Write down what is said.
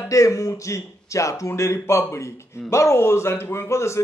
Ki Kyatunde Republic. Balowooza nti bwenkozesa.